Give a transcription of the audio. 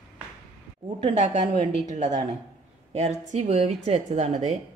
കൂട്ടുണ്ടാക്കാൻ വേണ്ടിയിട്ടുള്ളതാണ്. ഇറച്ചി വേവിച്ച് വെച്ചതാണിത്.